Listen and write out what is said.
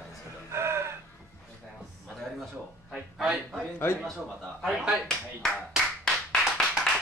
ですけど、またやりましょう。はい。はい。イベントやりましょう、また。はい。はい。はい。